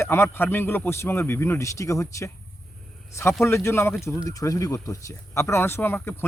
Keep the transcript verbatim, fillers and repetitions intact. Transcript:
আমার ফার্মিংগুলো পশ্চিমবঙ্গের বিভিন্ন ডিস্ট্রিক্টে হচ্ছে। সাফল্যের জন্য আমাকে চতুর্দিক ছোটাছুটি করতে হচ্ছে। আপনারা অনেক সময় আমাকে ফোন।